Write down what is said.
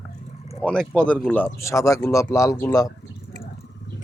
অনেক পদের গোলাপ, সাদা গোলাপ, লাল গোলাপ।